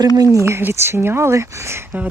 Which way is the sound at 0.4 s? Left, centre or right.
Right.